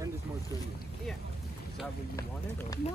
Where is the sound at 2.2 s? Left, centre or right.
Centre.